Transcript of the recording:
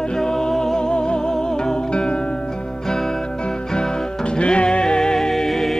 Don't take.